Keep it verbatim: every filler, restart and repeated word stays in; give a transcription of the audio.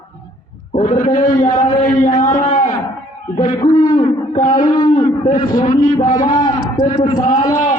ادھر کہندے یاراں دے یار گگو، کالو تے سونی بابا تے وشال۔